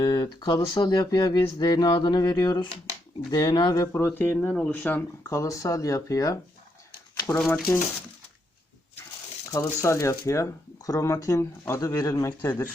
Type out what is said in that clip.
Kalıtsal yapıya biz DNA adını veriyoruz. DNA ve proteinden oluşan kalıtsal yapıya kromatin adı verilmektedir.